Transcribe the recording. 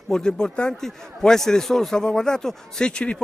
Molto importanti, può essere solo salvaguardato se ci riportiamo.